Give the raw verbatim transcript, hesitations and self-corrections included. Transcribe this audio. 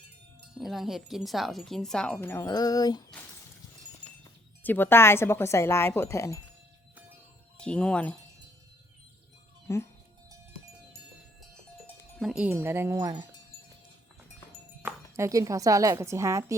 กำลังเห็ดกินเสาสิกินเสาพี่น้องเอ้ย สิบ่ตายซะบ่ค่อยใส่ลายโพดแท้นี่ ขี้งัวนี่ หึ มันอิ่มแล้วได้งัวนะ แล้วกินข้าวเช้าแล้วก็สิหาเตีย